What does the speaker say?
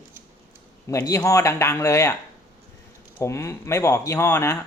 เหมือนยี่ห้อดัง ๆ เลยอ่ะ ผมไม่บอกยี่ห้อนะ